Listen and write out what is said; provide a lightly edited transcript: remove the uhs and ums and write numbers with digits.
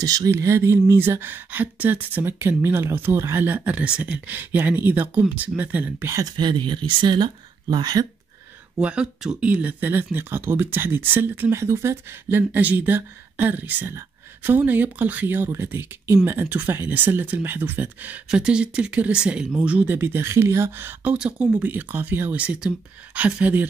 تشغيل هذه الميزة حتى تتمكن من العثور على الرسائل. يعني إذا قمت مثلا بحذف هذه الرسالة، لاحظ، وعدت إلى ثلاث نقاط وبالتحديد سلة المحذوفات، لن أجد الرسالة. فهنا يبقى الخيار لديك، إما أن تفعل سلة المحذوفات فتجد تلك الرسائل موجودة بداخلها، أو تقوم بإيقافها وسيتم حذف هذه.